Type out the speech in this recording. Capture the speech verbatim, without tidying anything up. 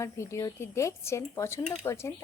ভিডিওটি দেখছেন, পছন্দ করছেন।